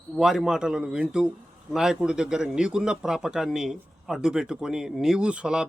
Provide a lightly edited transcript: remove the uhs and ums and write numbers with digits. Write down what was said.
వారి మాటలను వింటూ నాయకుడి దగ్గర నీకున్న ప్రాపకాన్ని అడ్డు పెట్టుకొని నీవు.